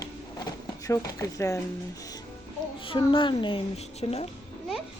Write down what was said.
Çok güzelmiş. Şunlar neymiş Çınar? Ne?